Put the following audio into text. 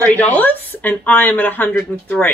$3 and I am at 103.